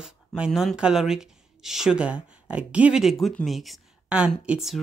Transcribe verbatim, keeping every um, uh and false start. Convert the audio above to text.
My non-caloric sugar. I give it a good mix and it's